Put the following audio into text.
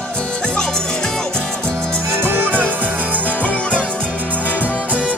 Eso, eso.